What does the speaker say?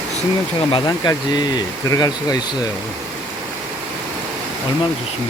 승용차가 마당까지 들어갈 수가 있어요. 얼마나 좋습니까?